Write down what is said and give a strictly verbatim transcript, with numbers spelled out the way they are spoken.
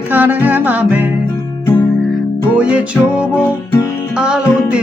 ခါနမ်းပါမယ်ကိုရချိုးဖို့အားလုံး။